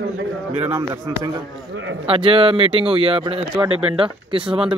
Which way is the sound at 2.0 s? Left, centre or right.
Right.